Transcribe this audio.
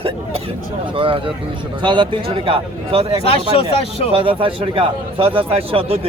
6200 টাকা। 6300 টাকা, 400, 6400 টাকা, 6400।